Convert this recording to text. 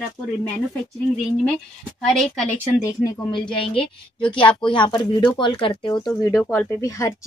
आपको manufacturing range में हर एक कलेक्शन देखने को मिल जाएंगे, जो कि आपको यहाँ पर वीडियो कॉल करते हो तो वीडियो कॉल पे भी हर चीज।